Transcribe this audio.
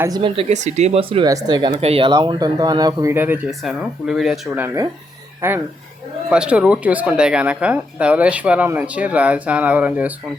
రాజమండ్రికి సిటీ బస్సులు వేస్తే కనుక ఎలా ఉంటుందో అనే ఒక వీడియో అయితే చేశాను. ఫుల్ వీడియో చూడండి. And first route చూసుకుంటే కనుక ధవళేశ్వరం నుంచి రాజానగరం చూసుకుంటే.